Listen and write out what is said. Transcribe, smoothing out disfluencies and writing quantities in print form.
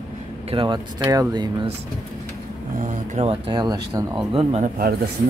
Kravatni tayyorlaymiz. Kravat tayyorlashdan oldin mana pardasini.